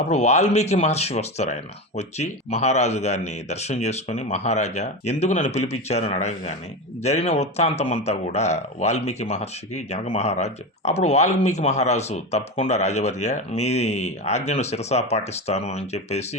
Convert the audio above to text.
అప్పుడు వాల్మీకి మహర్షి వస్తారు. ఆయన వచ్చి మహారాజు గారిని దర్శనం చేసుకుని, మహారాజా ఎందుకు నన్ను పిలిపించారని అడగగానే జరిగిన వృత్తాంతం అంతా కూడా వాల్మీకి మహర్షికి జనక మహారాజు. అప్పుడు వాల్మీకి మహారాజు తప్పకుండా రాజవర్య మీ ఆజ్ఞను శిరసా పాటిస్తాను అని చెప్పేసి.